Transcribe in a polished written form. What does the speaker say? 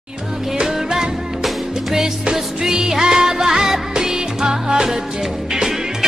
Rocking around the Christmas tree, have a happy holiday.